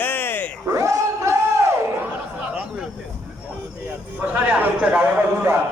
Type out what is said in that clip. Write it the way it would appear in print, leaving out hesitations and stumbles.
त्यांच्या डाव्या बाजूला.